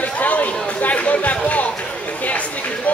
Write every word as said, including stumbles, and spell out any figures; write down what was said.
Kelly, you gotta go to that ball. You can't stick it.